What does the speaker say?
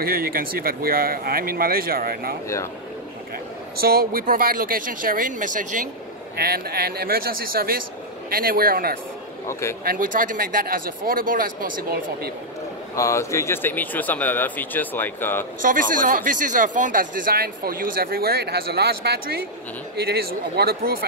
Here you can see that I'm in Malaysia right now. Yeah. Okay. So we provide location sharing, messaging, and emergency service anywhere on earth. Okay. And we try to make that as affordable as possible for people. Can you just take me through some of the other features like? So this is a phone that's designed for use everywhere. It has a large battery. It is waterproof.